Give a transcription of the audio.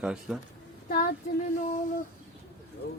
Karşıda. Dağcının oğlu.